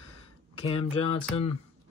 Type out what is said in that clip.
Cam Johnson.